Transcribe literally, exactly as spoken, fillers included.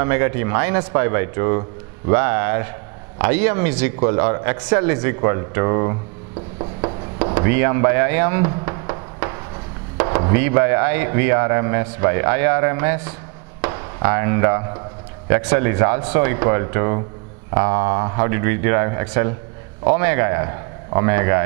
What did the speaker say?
Omega t minus pi by two, where I M is equal or X L is equal to V M by I M, V by I, V R M S by I R M S, and uh, X L is also equal to, uh, how did we derive X L? Omega L, omega.